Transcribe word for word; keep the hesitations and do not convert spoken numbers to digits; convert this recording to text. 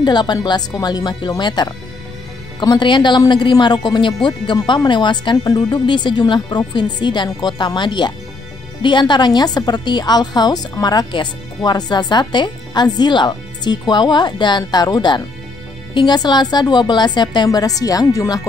delapan belas koma lima kilometer. Kementerian Dalam Negeri Maroko menyebut gempa menewaskan penduduk di sejumlah provinsi dan kota madya. Di antaranya seperti Al-Haouz, Marrakesh, Ouarzazate, Azilal, Chihuahua, dan Taroudant. Hingga Selasa dua belas September siang, jumlah